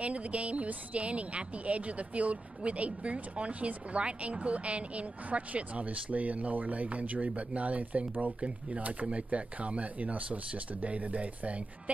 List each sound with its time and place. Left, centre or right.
0.0 s speech: right